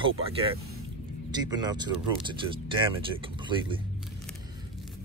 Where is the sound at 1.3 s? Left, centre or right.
Centre.